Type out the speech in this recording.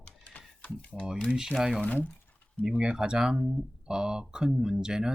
윤 CIO는 미국의 가장 큰 문제는